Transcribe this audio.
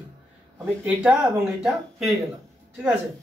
আমি এটা এবং এটা পেয়ে গেলাম, ঠিক আছে।